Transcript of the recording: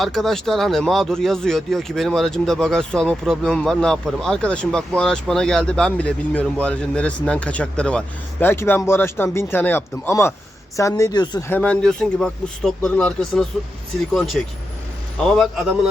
Arkadaşlar hani mağdur yazıyor, diyor ki benim aracımda bagaj su alma problemim var, ne yaparım? Arkadaşım bak, bu araç bana geldi, ben bile bilmiyorum bu aracın neresinden kaçakları var. Belki ben bu araçtan 1000 tane yaptım ama sen ne diyorsun? Hemen diyorsun ki bak bu stopların arkasına silikon çek. Ama bak adamın